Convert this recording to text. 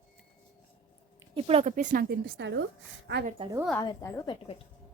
ఇప్పుడు ఒక పీస్ నాకు తినిపిస్తాడు. ఆ పెడతాడు, ఆ పెడతాడు, పెట్టు పెట్టు.